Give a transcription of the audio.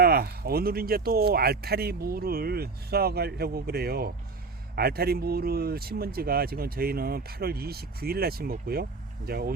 오늘은 이제 또 알타리 무를 수확하려고 그래요. 알타리 무를 심은 지가 지금 저희는 8월 29일 날 심었고요. 이제.